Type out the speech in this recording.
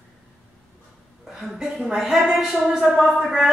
I'm picking my head, neck, shoulders up off the ground.